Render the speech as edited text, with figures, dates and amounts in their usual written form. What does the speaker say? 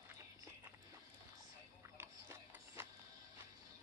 DHA で細胞から備えます。